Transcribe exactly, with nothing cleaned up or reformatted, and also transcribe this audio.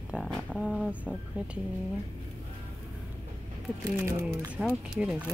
That. Oh, so pretty. Look at these. How cute is